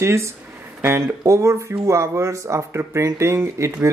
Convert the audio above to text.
And over few hours after printing, it will